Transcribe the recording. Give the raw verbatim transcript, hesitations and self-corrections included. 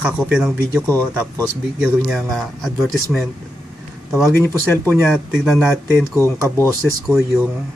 Kakopya ng video ko, tapos gagawin niya nga advertisement. Tawagin niyo po cellphone niya, tignan natin kung kaboses ko yung.